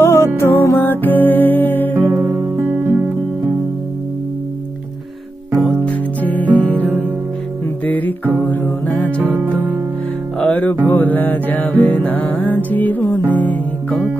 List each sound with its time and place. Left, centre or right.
0.0 s music: left
2.0 s music: right
5.7 s music: centre
6.8 s music: right
7.8 s music: left
9.2 s music: right
10.4 s music: centre